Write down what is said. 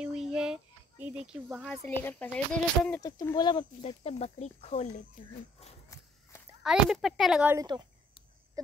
हुई है। ये देखिए वहाँ से लेकर फंसा हुई। तो जब तक तुम बोला मैं तब बकरी खोल लेती हूँ। अरे मैं पट्टा लगा लूँ तो।